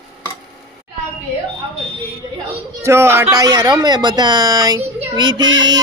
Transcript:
જો આ ટાયા રમે બધાય. વિધિ.